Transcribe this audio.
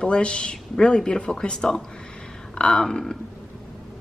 Purplish, really beautiful crystal.